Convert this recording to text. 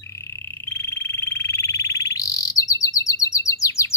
(no speech)